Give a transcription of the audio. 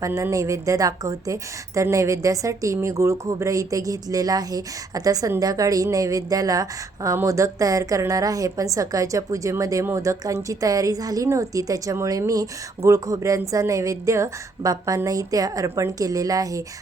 बाप्पांना नैवेद्य दाखवते. तर नैवेद्यासाठी मी गुळ खोबरं इथे घेतलेलं आहे. आता संध्याकाळी नैवेद्याला मोदक तयार करणार आहे, पण सकाळच्या पूजेमध्ये मोदकांची तयारी झाली नव्हती, त्याच्यामुळे मी गुळ खोबऱ्यांचा नैवेद्य बाप्पांना इथे अर्पण केलेला आहे.